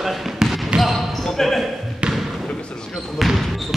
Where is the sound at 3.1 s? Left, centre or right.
Centre.